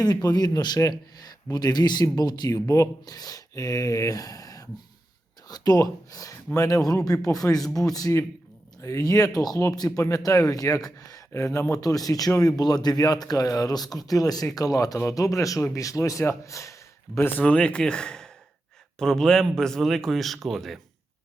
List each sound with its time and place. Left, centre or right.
0.0 s a man's voice: left
2.6 s a man's voice: left
17.2 s speech: left; by 20.7 s centre